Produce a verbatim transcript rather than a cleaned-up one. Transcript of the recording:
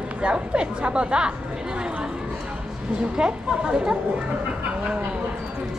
These outfits, how about that? You okay? You okay?